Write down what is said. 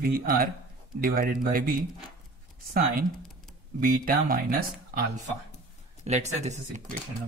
VR divided by B sine beta minus alpha. Let's say this is equation.